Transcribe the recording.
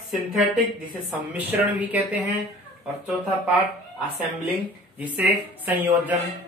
Synthetic जिसे सम्मिश्रण भी कहते हैं, और चौथा पार्ट असेंबलिंग जिसे संयोजन।